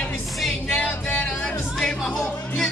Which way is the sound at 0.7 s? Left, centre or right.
Centre.